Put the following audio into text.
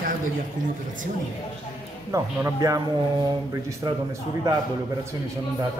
Ritardo di alcune operazioni? No, non abbiamo registrato nessun ritardo, le operazioni sono andate.